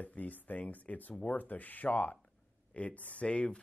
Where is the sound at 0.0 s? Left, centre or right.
Left.